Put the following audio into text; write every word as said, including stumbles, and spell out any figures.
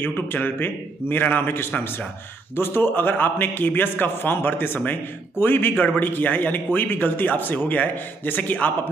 YouTube channel पे। मेरा नाम है कृष्णा मिश्रा। दोस्तों, अगर आपने के वी एस का फॉर्म भरते समय कोई भी गड़बड़ी किया है, यानी कोई भी गलती आपसे हो गया है, जैसे कि आप अपने